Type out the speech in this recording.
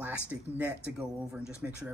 Plastic net to go over and just make sure.